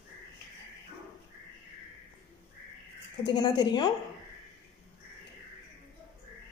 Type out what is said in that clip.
பார்த்திங்கன்னா தெரியும்.